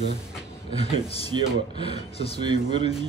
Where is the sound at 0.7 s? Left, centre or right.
Left.